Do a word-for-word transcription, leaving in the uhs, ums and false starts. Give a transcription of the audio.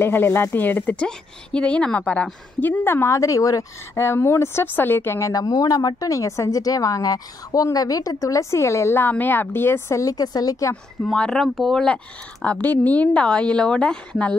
இலைகள் எல்லாத்தையும் எடுத்துட்டு இதையும் நம்ம பரா இந்த மாதிரி ஒரு மூணு ஸ்டெப் சொல்லியிருக்கேங்க. இந்த மூணை மட்டும் நீங்கள் செஞ்சுட்டே வாங்க. உங்கள் வீட்டு துளசிகள் எல்லாமே அப்படியே செழிக்க செழிக்க மரம் போல் அப்படியே நீண்ட ஆயிலோட நல்லா.